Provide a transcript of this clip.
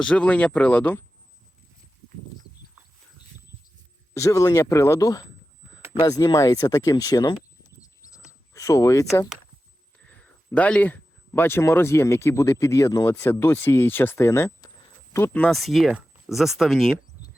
Живлення приладу. Живлення приладу у нас знімається таким чином, всовується. Далі бачимо роз'єм, який буде під'єднуватися до цієї частини. Тут у нас є заставні.